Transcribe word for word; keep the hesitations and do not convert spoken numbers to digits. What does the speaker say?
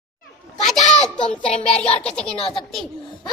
काजल, तुम सिर्फ मेरी और किसी की नहीं हो सकती।